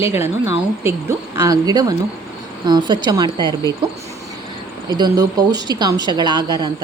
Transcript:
ಎಲೆಗಳನ್ನು ನಾವು ತೆಗೆದು ಆ ಗಿಡವನ್ನು ಸ್ವಚ್ಛ ಮಾಡ್ತಾ ಇರಬೇಕು. ಇದೊಂದು ಪೌಷ್ಟಿಕಾಂಶಗಳ ಆಗಾರ ಅಂತ.